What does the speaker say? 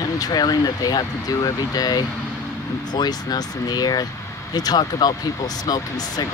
Chemtrailing that they have to do every day and poison us in the air. They talk about people smoking cigarettes.